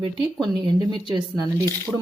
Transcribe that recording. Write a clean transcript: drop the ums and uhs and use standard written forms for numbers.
పెట్టి కొన్ని ఎండుమిర్చి వేస్తున్నానండి. ఎప్పుడు.